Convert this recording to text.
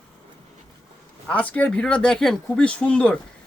আজকের ভিডিওটা দেখেন, খুবই সুন্দর।